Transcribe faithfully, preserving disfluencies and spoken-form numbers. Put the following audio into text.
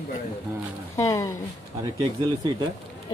হ্যাঁ। হ্যাঁ। আর cake jail হচ্ছে এটা।